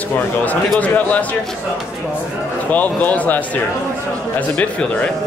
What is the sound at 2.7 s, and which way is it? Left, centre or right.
A man's voice, centre.